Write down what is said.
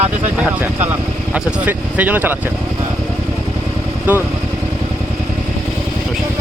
আদেশ আছে। আচ্ছা। আমাদের চালানো। আচ্ছা, সেই জন্য চালাচ্ছেন। হ্যাঁ। তো।